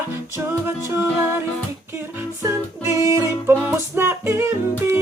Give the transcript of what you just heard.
Coba-coba dipikir sendiri, pemusnah impian.